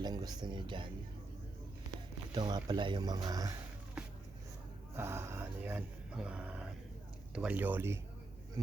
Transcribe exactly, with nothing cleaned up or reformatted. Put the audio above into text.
Lang gusto niyo dyan. Ito nga pala yung mga ah, ano yan, mga tuwalyoli.